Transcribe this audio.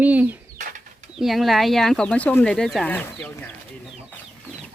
มีอหย่างหลายอย่างเขามาชมเลยเด้อจ้ะ เกี่ยวหญ้าไอ้เนาะ